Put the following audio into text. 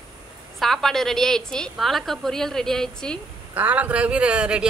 சாப்பாடு ரெடி ஆயிடுச்சு. வாழைக்காய் பொரியல் ரெடி ஆயிடுச்சு. காளான் கிரேவி ரெடி.